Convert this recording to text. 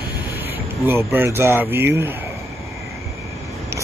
Little bird's eye view.